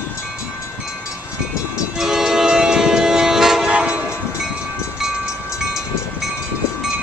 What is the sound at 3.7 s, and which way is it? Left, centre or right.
Train, right.